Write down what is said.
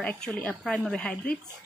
Actually a primary hybrids.